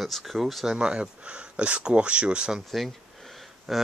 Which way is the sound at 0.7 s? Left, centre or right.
Centre.